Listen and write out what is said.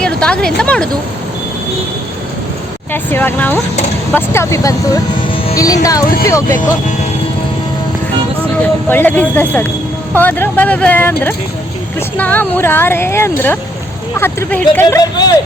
ತಾಗ್ರೆ ಎಂತ ಮಾಡುದು? ಎಸ್, ಇವಾಗ ನಾವು ಬಸ್ ಸ್ಟಾಪಿಗೆ ಬಂತು. ಇಲ್ಲಿಂದ ಉಡುಪಿಗೆ ಹೋಗ್ಬೇಕು. ಒಳ್ಳೆ ಬಿಸ್ನೆಸ್ ಅದು. ಹೋದ್ರು, ಬಾಯ್ ಬಾಯ್ ಬಾಯ್ ಅಂದ್ರು. ಕೃಷ್ಣ ಮುರಾರೇ ಅಂದ್ರು. 10 ರೂಪಾಯಿ ಹಿಡ್ಕೊಂಡ್ರು.